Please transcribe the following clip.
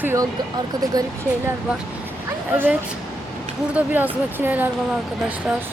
Yok, arkada garip şeyler var. Evet. Burada biraz makineler var arkadaşlar.